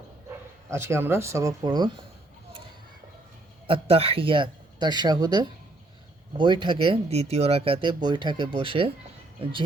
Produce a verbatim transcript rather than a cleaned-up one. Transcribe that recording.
আজকে আমরা সবক পড়ব আত্তাহিয়াত, তাশাহুদে বৈঠকে দ্বিতীয় রাকাতে বৈঠকে বসে যে।